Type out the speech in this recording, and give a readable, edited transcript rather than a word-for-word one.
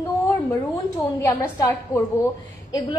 সুন্দর maroon tone দিয়ে আমরা স্টার্ট করব। এগুলো।